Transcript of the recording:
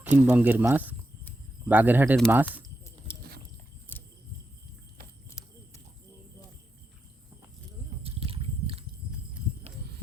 দক্ষিণবঙ্গের মাছ, বাগেরহাটের মাছ।